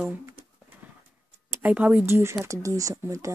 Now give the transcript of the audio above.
I probably do have to do something with that.